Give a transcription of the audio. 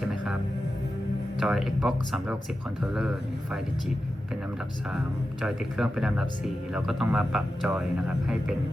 ช่ไหมครับ จอย Xbox 360 Controller นี่ Flydigi เป็นลำดับ 3 จอยติดเครื่องเป็นลำดับ 4 เราก็ต้องมาปรับจอยนะครับ ให้เป็น